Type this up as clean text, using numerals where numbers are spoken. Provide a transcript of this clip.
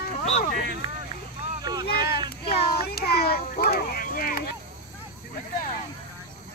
Let's go, Cowboys.